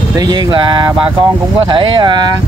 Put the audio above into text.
Tuy nhiên là bà con cũng có thể.